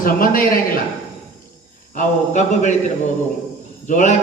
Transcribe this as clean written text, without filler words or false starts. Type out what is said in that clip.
ಸಂಬಂಧ ಇರಂಗಿಲ್ಲ. ಅವು ಕಬ್ಬು ಬೆಳಿತಿರ್ಬೋದು, ಜೋಳ.